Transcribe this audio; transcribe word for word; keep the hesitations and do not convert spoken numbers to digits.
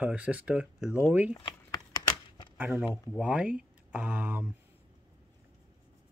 Her sister Lori. I don't know why. Um.